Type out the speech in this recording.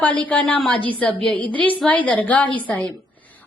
પાલિકાના માજી સભ્ય ઇદ્રીસભાઈ દરગાહી સાહેબ.